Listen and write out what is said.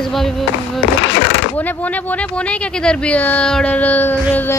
बोने बोने बोने बोने क्या किधर भी।